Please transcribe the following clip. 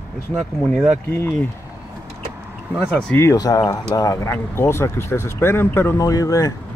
Es una comunidad aquí, no es así, o sea, la gran cosa que ustedes esperen, pero no vive.